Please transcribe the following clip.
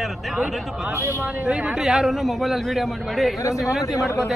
ದಯವಿಟ್ಟು ಯಾರನ್ನು ಮೊಬೈಲಲ್ಲಿ ವಿಡಿಯೋ ಮಾಡಬೇಡಿ, ಇದೊಂದು ವಿನಂತಿ ಮಾಡ್ಕೋತಾ.